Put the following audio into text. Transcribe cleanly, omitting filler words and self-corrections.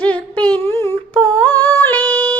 பெண் போலே.